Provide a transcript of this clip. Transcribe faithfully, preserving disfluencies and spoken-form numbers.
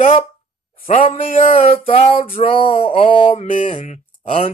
Up from the earth I'll draw all men unto